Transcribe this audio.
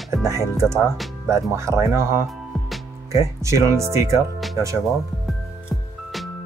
عندنا الحين القطعة بعد ما حريناها. Okay، شيلون ال sticker يا شباب.